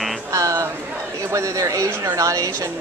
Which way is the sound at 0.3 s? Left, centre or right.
Right.